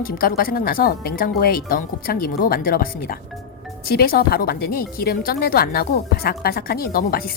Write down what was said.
김가루가 생각나서 냉장고에 있던 곱창김으로 만들어봤습니다. 집에서 바로 만드니 기름 쩐내도 안 나고 바삭바삭하니 너무 맛있어요.